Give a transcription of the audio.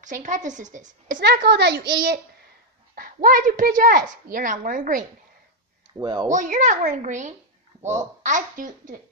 St. Patrick's is this. It's not called that, you idiot. Why did you pinch ass? You're not wearing green. Well, you're not wearing green. Well, I do.